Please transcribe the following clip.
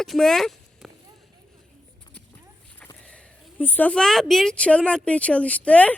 Mı? Mustafa bir çalım atmaya çalıştı.